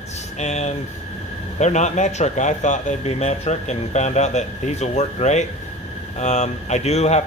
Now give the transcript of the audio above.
And they're not metric. I thought they'd be metric and found out that these will work great. I do have